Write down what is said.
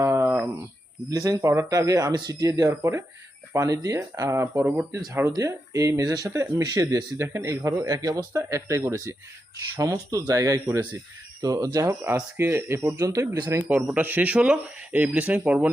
Bleaching পাউডারটা আগে আমি ছিটিয়ে দেওয়ার পরে পানি দিয়ে পরবর্তী ঝাড়ু দিয়ে এই মেঝের সাথে মিশিয়ে দিয়েছি। দেখেন এই ঘরও একই অবস্থা, একটাই করেছি, সমস্ত জায়গায় করেছি। তো যাই হোক, আজকে এ পর্যন্তই, ব্লিচারিং পর্বটা শেষ হলো। এই ব্লিচারিং পর্ব।